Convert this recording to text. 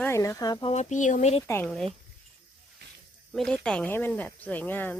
ไหร่นะคะ เพราะว่าพี่เขาไม่ได้แต่งเลย ไม่ได้แต่งให้มันแบบสวยงาม